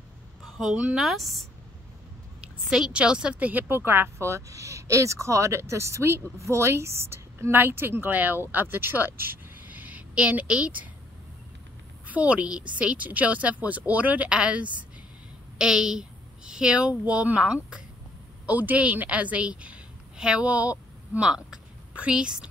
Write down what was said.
Ponus. Saint Joseph the Hippographer is called the sweet-voiced nightingale of the church. In 840, Saint Joseph was ordered as a hieromonk, ordained as a hieromonk, priest.